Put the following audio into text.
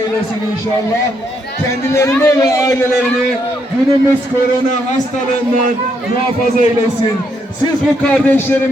Eylesin inşallah. Kendilerini ve ailelerini günümüz korona hastalığından muhafaza eylesin. Siz bu kardeşlerimiz.